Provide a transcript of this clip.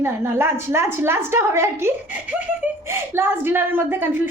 না, লাঞ্চটা হবে আর কি। লাঞ্চ ডিনারের মধ্যে কনফিউশন।